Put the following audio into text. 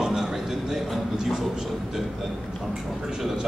On that, right, didn't they, with you folks, like, I'm pretty sure that's